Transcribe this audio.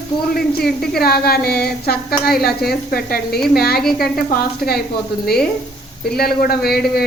School నుంచి ఇంటికి రాగానే చక్కగా ఇలా చేసి పెట్టండి. మ్యాగీ కంటే ఫాస్ట్గా అయిపోతుంది. పిల్లలు కూడా వేడి వేడి.